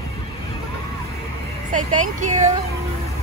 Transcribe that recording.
Say thank you.